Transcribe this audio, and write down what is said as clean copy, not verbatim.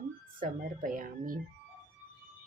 समर्पयामि.